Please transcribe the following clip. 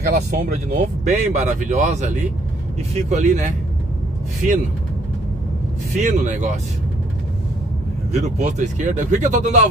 Aquela sombra de novo, bem maravilhosa ali. E fico ali, né? Fino. Fino o negócio. Vira o posto à esquerda. Por que que eu tô dando a